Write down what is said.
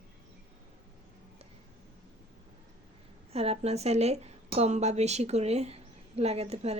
আর আপনার চাইলে কম বা বেশি করে লাগাতে পারেন।